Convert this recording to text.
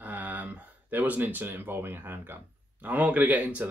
There was an incident involving a handgun. Now, I'm not going to get into